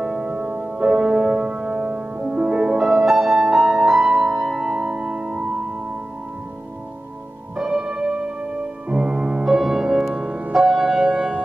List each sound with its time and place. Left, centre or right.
0.0 s music: centre
7.5 s music: centre
10.1 s music: right